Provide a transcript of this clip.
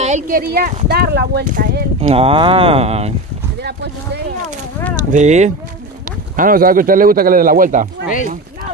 Él quería dar la vuelta a él. Ah. Sí. Ah, no, ¿sabe que a usted le gusta que le dé la vuelta? Hey.